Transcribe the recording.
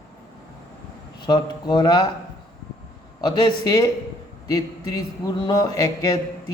শতকরা, অতএব সে 33.13।